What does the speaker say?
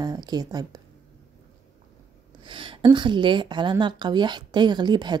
كي يطيب. نخليه على نار قوية حتى يغلي بهذا.